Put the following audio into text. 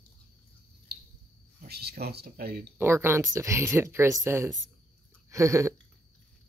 Or she's constipated. Or constipated, Chris says.